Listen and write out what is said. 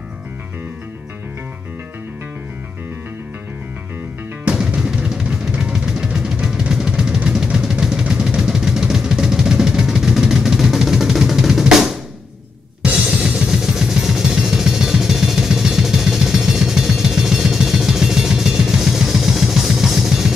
(no speech)